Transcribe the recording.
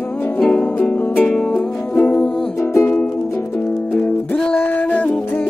Bila nanti.